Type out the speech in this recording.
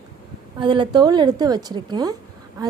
அதில் தோல் எடுத்து வச்சுருக்கேன்.